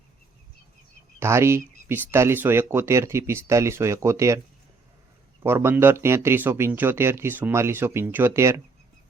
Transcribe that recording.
Dhari 4571થી 4571, Porbandar 3375થી 4475.